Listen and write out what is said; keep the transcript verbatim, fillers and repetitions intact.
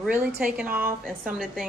Really taking off, and some of the things.